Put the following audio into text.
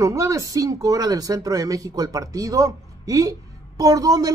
9:05 hora del centro de México el partido. Y ¿por dónde